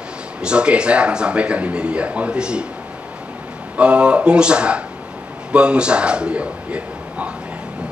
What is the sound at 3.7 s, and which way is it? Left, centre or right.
A man's voice, centre.